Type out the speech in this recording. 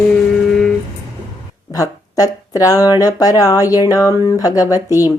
भक्तत्राणपरायणां भगवतीं।